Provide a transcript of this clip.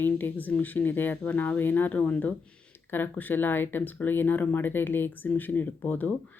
Paint exhibition ಇದೆ. ಅಥವಾ ನಾವೇನಾದ್ರು ಒಂದು ಕರಕುಶಲ ಐಟಮ್ಸ್ಗಳು ಏನಾದ್ರು ಮಾಡಿದರೆ ಇಲ್ಲಿ ಎಕ್ಸಿಬಿಷನ್ ಇಡ್ಬೋದು.